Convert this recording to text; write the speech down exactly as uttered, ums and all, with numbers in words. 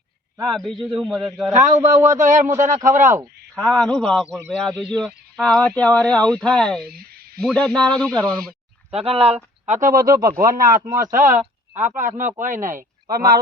ના, બીજું તો હું મદદ કરે? ખાવું બાવું હોય તો યાર હું તને ખવડાવું. ખાવાનું ભાવ કોણ ભાઈ, આ તો જો આવા તહેવારે આવું થાય, બુઢા જ નારાજ, શું કરવાનું ભાઈ? સગનલાલ, આ તો બધું ભગવાનના હાથમાં છે, આપણા હાથમાં કોઈ નહીં. પણ મારું.